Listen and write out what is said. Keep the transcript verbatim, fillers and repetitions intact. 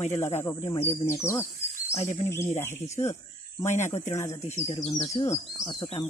मैले लगाएको पनि मैले बुनेको हो, अहिले पनि बुनिराखेकी छु। महिनाको त्रिवटा जति स्वेटर बुन्दछु। अर्को काम।